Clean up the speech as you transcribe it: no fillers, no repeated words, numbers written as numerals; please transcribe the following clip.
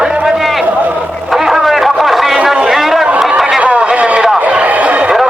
그래야만이 세상을 바꿀 수 있는 유일한 비책이고 힘입니다.